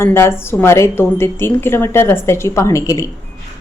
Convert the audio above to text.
अंदाज सुमारे 2 ते 3 किलोमीटर रस्त्याची पाहणी केली.